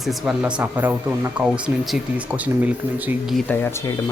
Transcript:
వల్ల సఫర్ అవుతూ ఉన్న కౌస్ నుంచి తీసుకొచ్చిన మిల్క్ నుంచి గీ తయారు చేయడం.